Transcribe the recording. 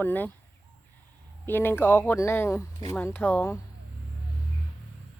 หนึ่ง ปีหนึ่งก็ออกหนหนึ่งกุมารทอง